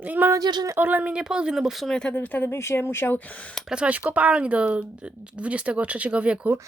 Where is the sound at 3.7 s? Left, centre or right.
Centre.